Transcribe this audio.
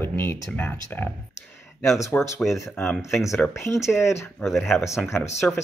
Would need to match that. Now this works with things that are painted or that have some kind of surface.